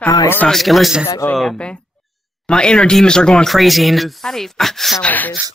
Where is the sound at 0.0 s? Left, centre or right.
Left.